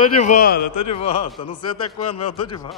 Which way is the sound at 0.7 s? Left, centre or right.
Left.